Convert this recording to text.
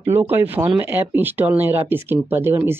लोग का भी फ़ोन में ऐप इंस्टॉल नहीं हो रहा, आप स्क्रीन पर देखो, इस।